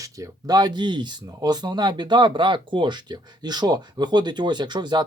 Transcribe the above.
Да, дійсно, основна біда — брак коштів. І що, виходить, ось, якщо взяти.